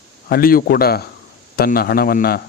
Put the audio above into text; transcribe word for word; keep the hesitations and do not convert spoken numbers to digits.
ಅಲ್ಲಿಯೂ ಕೂಡ ತನ್ನ ಹಣವನ್ನು.